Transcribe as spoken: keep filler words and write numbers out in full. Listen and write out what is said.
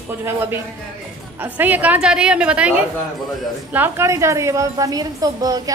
को जो है वो अभी सही है। कहाँ जा रही है हमें बताएंगे? लाड़काने जा रही है बाबा मीर तो क्या।